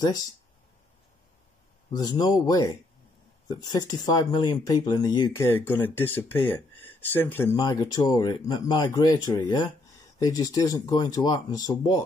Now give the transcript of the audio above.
This? There's no way that 55 million people in the UK are going to disappear simply migratory, yeah? It just isn't going to happen. So what?